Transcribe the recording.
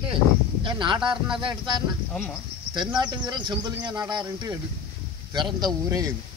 ஏன் நாடாருன்னா தான் எடுத்தாருன்னா? ஆமாம். தென்னாட்டு வீரன் செம்புலிங்க நாடாருன்ட்டு எடு. பிறந்த ஊரே இது.